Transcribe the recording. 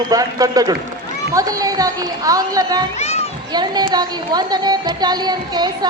Band ತಂಡಗಳು. ಮೊದಲನೇದಾಗಿ ಆಂಗ್ಲ ಬ್ಯಾಂಡ್, ಎರಡನೇದಾಗಿ 1ನೇ ಬೆಟಾಲಿಯನ್ ಕೆಎಸ್ಆರ್.